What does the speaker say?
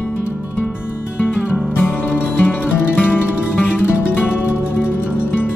(no speech)